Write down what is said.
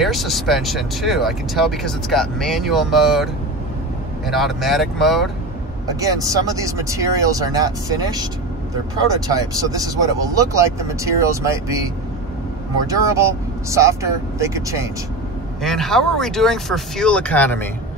Air suspension too. I can tell because it's got manual mode and automatic mode. Again, some of these materials are not finished. They're prototypes, so this is what it will look like. The materials might be more durable, softer, they could change. And how are we doing for fuel economy?